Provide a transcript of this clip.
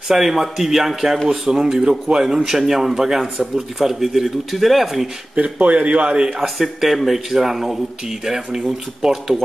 Saremo attivi anche a agosto, non vi preoccupate, non ci andiamo in vacanza pur di far vedere tutti i telefoni, per poi arrivare a settembre ci saranno tutti i telefoni con supporto.